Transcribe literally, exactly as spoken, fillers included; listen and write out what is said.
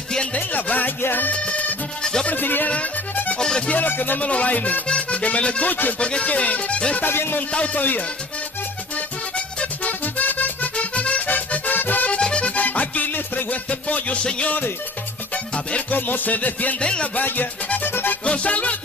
Defiende en la valla. Yo prefiriera o prefiero que no me lo bailen, que me lo escuchen, porque es que no está bien montado todavía. Aquí les traigo este pollo, señores, a ver cómo se defiende en la valla. Gonzalo.